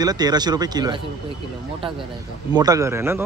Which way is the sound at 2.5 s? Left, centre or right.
Centre.